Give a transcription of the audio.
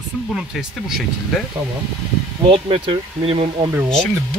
Bunun testi bu şekilde. Tamam. Voltmeter minimum 11 volt. Şimdi.